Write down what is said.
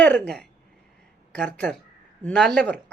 இருங்க. கர்த்தர் நல்லவர்.